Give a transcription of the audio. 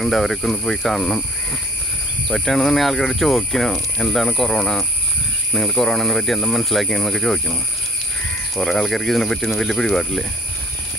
അവരൊക്കെ ഒന്ന് പോയി കാണണം. പറ്റുകയാണെന്നുണ്ടെങ്കിൽ ആൾക്കാരോട് ചോദിക്കണം, എന്താണ് കൊറോണ, നിങ്ങൾ കൊറോണനെ പറ്റി എന്താ മനസ്സിലാക്കിയെന്നൊക്കെ ചോദിക്കണം. കുറേ ആൾക്കാർക്ക് ഇതിനെപ്പറ്റിയൊന്നും വലിയ പിടിപാടില്ലേ.